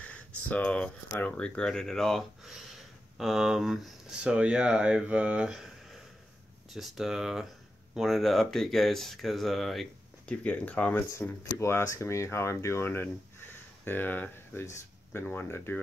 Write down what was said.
So I don't regret it at all. So yeah, I've just wanted to update guys because I keep getting comments and people asking me how I'm doing, and yeah, they just been wanting to do